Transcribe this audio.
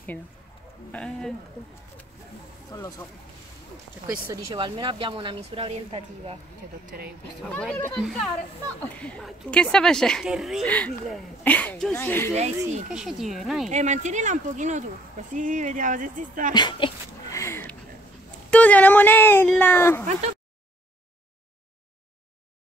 Non lo so. Per questo dicevo, almeno abbiamo una misura orientativa. Ti adotterei in questo momento. Guarda. No. Che sta facendo? Terribile! Lei sì. Che ci tiene? Mantienila un pochino tu, così vediamo se si sta. Tu sei una monella! Quanto